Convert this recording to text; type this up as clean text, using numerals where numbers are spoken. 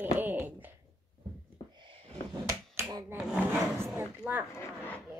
In. And then here's the black one.